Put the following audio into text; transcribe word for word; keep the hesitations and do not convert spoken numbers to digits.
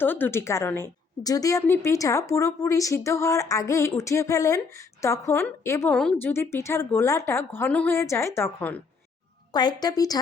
দুটি কারণে। যদি আপনি পিঠা পুরোপুরি সিদ্ধ হওয়ার আগেই উঠিয়ে ফেলেন তখন, এবং যদি পিঠার গোলাটা ঘন হয়ে যায় তখন। কয়েকটা পিঠা।